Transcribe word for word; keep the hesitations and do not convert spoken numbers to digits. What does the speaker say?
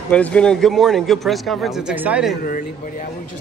But it's been a good morning, good press conference. It's exciting. Early, but yeah, we're just.